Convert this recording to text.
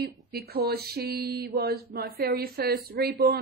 Because she was my very first reborn.